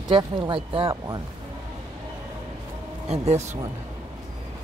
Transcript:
Definitely like that one. And this one.